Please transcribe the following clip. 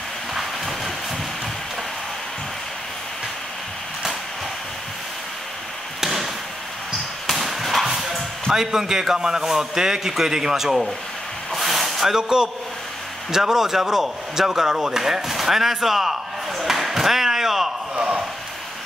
はい、1分経過、真ん中戻ってキック入れていきましょう。はい、どっこジャブロージャブロー、ジャブからローで。はい、ナイスロー。はい、ないよ。